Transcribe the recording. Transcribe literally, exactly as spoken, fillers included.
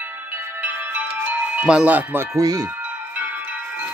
My life, my queen.